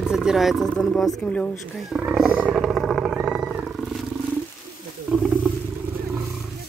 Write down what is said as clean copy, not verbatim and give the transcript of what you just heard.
Задирается с донбасским Левушкой.